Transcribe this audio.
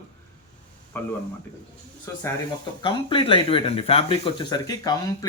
పళ్ళు అనమాట ఇది. సో శారీ మొత్తం complete light weight అండి. ఫ్యాబ్రిక్ వచ్చేసరికి కంప్లీట్.